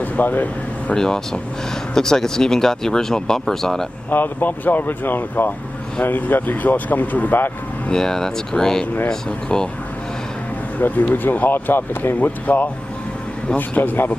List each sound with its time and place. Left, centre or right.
0.0 s a sound: left
0.9 s speech: centre
4.1 s speech: left
7.9 s speech: centre
10.8 s speech: left